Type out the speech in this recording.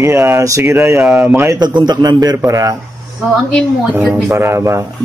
Sige, sige day, mga itag contact number para Oh, ang imo jud mismo. Para ba.